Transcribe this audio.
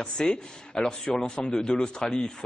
Alors sur l'ensemble de l'Australie, il